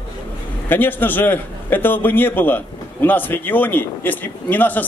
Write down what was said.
Конечно же, этого бы не было у нас в регионе, если не наша